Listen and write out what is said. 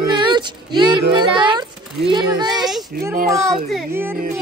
23, 24, 25, 26, 27.